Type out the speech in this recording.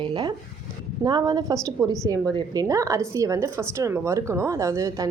நான் வந்து ஃபஸ்ட்டு பொரி செய்யும்போது எப்படின்னா, அரிசியை வந்து ஃபஸ்ட்டு நம்ம வறுக்கணும். அதாவது